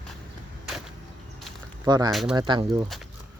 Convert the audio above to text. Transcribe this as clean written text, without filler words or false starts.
ก็หนาจะมาตั้งอยู่